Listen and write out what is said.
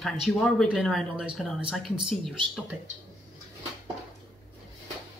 You are wiggling around on those bananas. I can see you. Stop it.